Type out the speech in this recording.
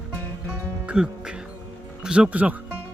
그 구석구석.